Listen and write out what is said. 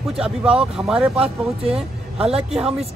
कुछ अभिभावक हमारे पास पहुंचे हैं। हालांकि हम इस